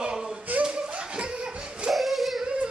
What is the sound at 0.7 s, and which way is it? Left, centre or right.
Laughter, right.